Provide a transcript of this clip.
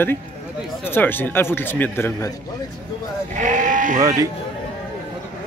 هذه 26300 درهم هذه. وهذه.